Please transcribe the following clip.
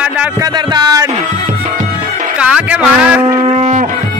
कदरदान कहाँ के महाराज।